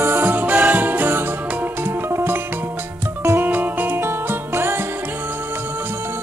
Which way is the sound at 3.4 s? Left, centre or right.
Right.